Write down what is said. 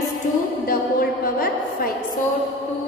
2 the whole power 5. So 2.